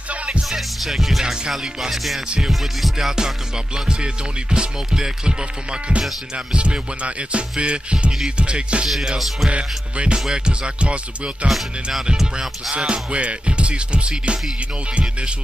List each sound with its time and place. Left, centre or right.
0.1 s music: right
0.4 s music: centre
1.2 s music: centre
1.5 s music: centre; by 8.8 s right
8.8 s music: centre
9.5 s music: right
11.4 s music: centre
12.7 s music: right